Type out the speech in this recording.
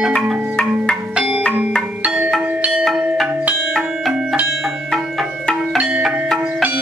(no speech)